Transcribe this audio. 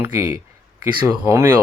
কি কিছু হোমিও।